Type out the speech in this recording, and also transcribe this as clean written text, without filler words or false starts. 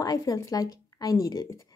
I felt like I needed it.